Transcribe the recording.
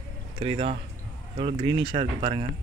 தெரியுதா எவ்வளோ க்ரீனிஷாக இருக்குது பாருங்கள்.